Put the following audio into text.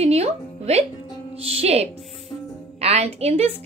Continue with shapes, and in this